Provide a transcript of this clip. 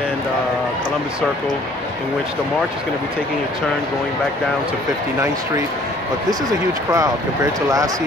And Columbus Circle, in which the march is going to be taking a turn going back down to 59th Street. But this is a huge crowd compared to last year.